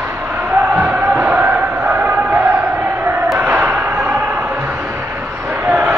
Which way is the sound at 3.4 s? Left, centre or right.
Centre.